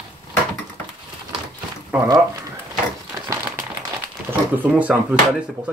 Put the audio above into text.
Voilà. Sachant que le saumon c'est un peu salé, c'est pour ça.